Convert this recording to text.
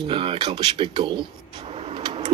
Accomplish a big goal.